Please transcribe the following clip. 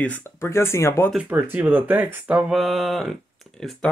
Porque assim, a bota esportiva da Tex está